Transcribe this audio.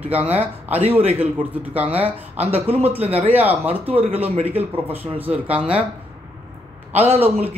இருக்காங்க, அறிவுரைகள் கொடுத்துட்ருக்காங்க. அந்த குழுமத்தில் நிறையா மருத்துவர்களும் மெடிக்கல் ப்ரொஃபஷனல்ஸும் இருக்காங்க. அதனால் உங்களுக்கு.